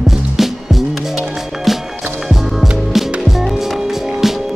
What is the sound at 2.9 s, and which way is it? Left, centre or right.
Music, centre.